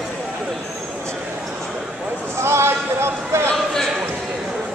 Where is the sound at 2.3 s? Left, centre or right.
Right.